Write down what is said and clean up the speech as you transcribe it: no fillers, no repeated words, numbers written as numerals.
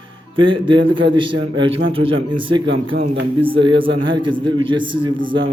Ve değerli kardeşlerim, Ercüment Hocam Instagram kanalından bizlere yazan herkese de ücretsiz yıldızname.